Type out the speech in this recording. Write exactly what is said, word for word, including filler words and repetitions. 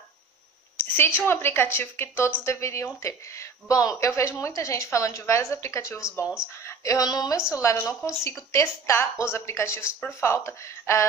Cite um aplicativo que todos deveriam ter. Bom, eu vejo muita gente falando de vários aplicativos bons. Eu, no meu celular, eu não consigo testar os aplicativos por falta.